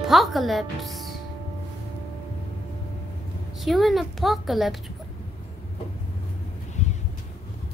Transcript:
Apocalypse. Human apocalypse.